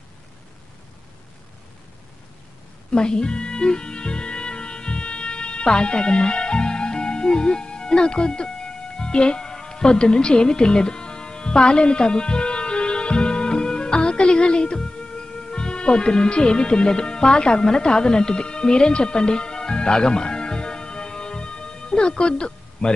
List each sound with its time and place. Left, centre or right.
2.9 s music: left